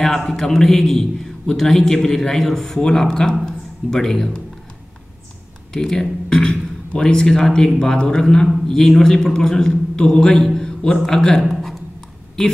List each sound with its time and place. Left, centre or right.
0.0 s a man's voice: centre
5.7 s a man's voice: centre
11.4 s a sound: centre
12.4 s speech: centre